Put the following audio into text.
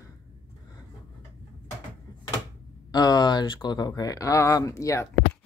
Just click OK. Yeah.